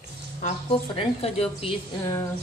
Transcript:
आपको फ्रंट का जो पीस।